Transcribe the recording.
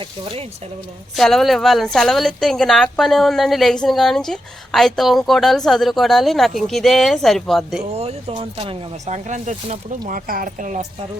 సెలవులు ఇవ్వాలి. సెలవులు ఇస్తే ఇంక నాకు పనే ఉందండి. లెగిసిన కాడ నుంచి అవి తోముకోవడాలు చదురుకోవడాలు, నాకు ఇంక ఇదే సరిపోద్ది. రోజు తోముతానంగా. మరి సంక్రాంతి వచ్చినప్పుడు మాకు ఆడపిల్లలు వస్తారు.